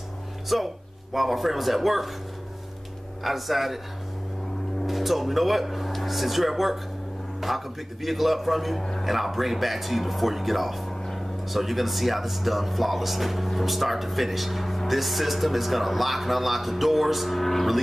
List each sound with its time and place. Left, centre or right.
0.5 s speech: centre
3.3 s speech: centre
4.8 s speech: centre
10.9 s a sound: centre
11.4 s speech: centre